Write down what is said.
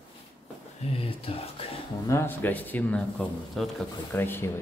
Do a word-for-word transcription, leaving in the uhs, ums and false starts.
Итак, у нас гостиная комната. Вот какой красивый.